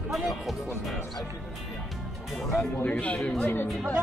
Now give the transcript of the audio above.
A khawp hun. An ding sim.